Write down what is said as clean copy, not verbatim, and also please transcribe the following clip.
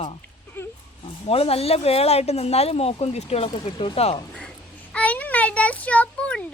മോള് നല്ല ഗേളായിട്ട് നിന്നാലും മോക്കും ഗിഫ്റ്റുകളൊക്കെ കിട്ടും കേട്ടോ. അതിന് മെഡൽ ഷോപ്പും ഉണ്ട്.